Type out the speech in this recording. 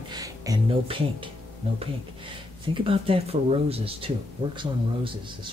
And no pink, no pink. Think about that for roses too. It works on roses as